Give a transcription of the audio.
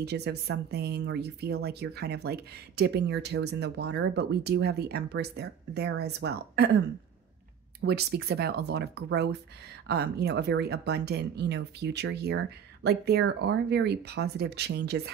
Of something, or you feel like you're kind of like dipping your toes in the water, but we do have the Empress there as well, which speaks about a lot of growth, you know, a very abundant, you know, future here. Like there are very positive changes.